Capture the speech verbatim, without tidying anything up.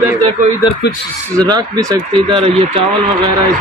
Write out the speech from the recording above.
इधर देखो, इधर कुछ रख भी सकते, इधर ये चावल वगैरह।